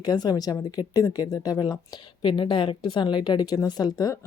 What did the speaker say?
ശ്രമിച്ചാൽ മതി, കെട്ടി നിൽക്കരുത് കേട്ടോ വെള്ളം. പിന്നെ ഡയറക്റ്റ് സൺലൈറ്റ് അടിക്കുന്ന സ്ഥലത്ത്.